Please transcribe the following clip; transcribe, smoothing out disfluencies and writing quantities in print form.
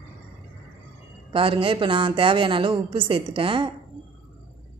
பாருங்கள், இப்போ நான் தேவையான அளவு உப்பு சேர்த்துட்டேன்.